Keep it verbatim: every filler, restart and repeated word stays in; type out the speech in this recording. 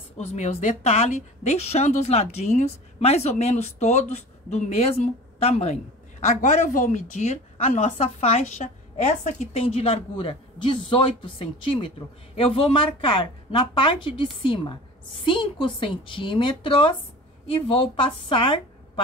Os meus detalhes, deixando os ladinhos mais ou menos todos do mesmo tamanho. Agora, eu vou medir a nossa faixa, essa que tem de largura dezoito centímetros, eu vou marcar na parte de cima cinco centímetros e vou passar.